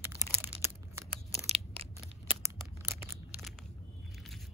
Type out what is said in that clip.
(no speech)